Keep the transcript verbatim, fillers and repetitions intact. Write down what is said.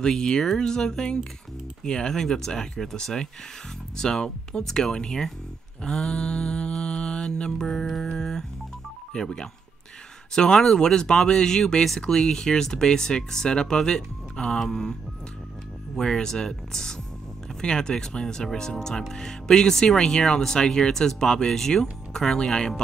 The years, I think? Yeah, I think that's accurate to say. So let's go in here. Uh, number... There we go. So how what is Baba Is You? Basically, here's the basic setup of it. Um, where is it? I think I have to explain this every single time. But you can see right here on the side here, it says Baba Is You. Currently, I am